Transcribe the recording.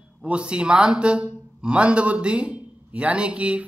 वो सीमांत मंदबुद्धि यानी कि